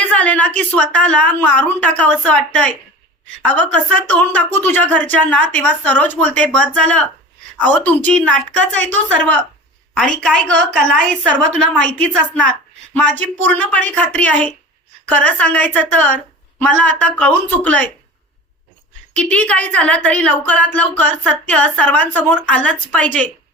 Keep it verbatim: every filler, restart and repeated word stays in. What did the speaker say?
झाले ना की स्वतःला मारून टाकावंसं वाटतंय. अगं, कसं तोंड दाखवू तुझ्या घरच्यांना? तेव्हा सरोज बोलते, बस झालं, अहो तुमची नाटकच आहे तो सर्व. आणि काय ग कला, हे सर्व तुला माहितीच असणार, माझी पूर्णपणे खात्री आहे. खरं सांगायचं तर मला आता कळून चुकलंय, किती काही झालं तरी लवकरात लवकर सत्य सर्वांसमोर आलंच पाहिजे.